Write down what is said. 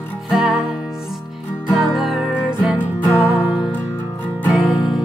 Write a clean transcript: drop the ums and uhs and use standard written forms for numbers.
Fast colors and promises.